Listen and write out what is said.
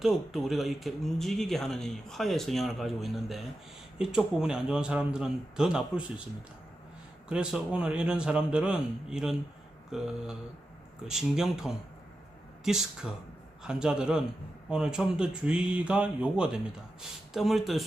더욱더 우리가 이렇게 움직이게 하는 이 화의 성향을 가지고 있는데 이쪽 부분이 안 좋은 사람들은 더 나쁠 수 있습니다. 그래서 오늘 이런 사람들은 이런 신경통, 디스크 환자들은 오늘 좀 더 주의가 요구가 됩니다. 뜸을 뜰